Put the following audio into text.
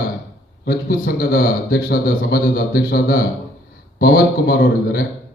ರಜಪೂತ್ ಸಂಘದ ಅಧ್ಯಕ್ಷರಾದ, ಸಮಾಜದ ಅಧ್ಯಕ್ಷರಾದ ಪವನ್ ಕುಮಾರ್ ಅವರಿದ್ದಾರೆ.